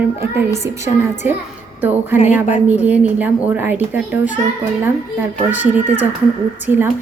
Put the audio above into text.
একটা রিসিপশন আছে, তো ওখানে আবার মিলিয়ে নিলাম, ওর আইডি কার্ডটাও শো করলাম। তারপর সিঁড়িতে যখন উঠছিলাম।